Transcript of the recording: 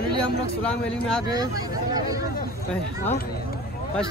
हम लोग सोलांग वैली में आ गए। हाँ।